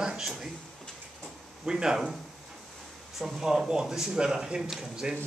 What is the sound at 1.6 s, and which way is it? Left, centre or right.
Speech, centre.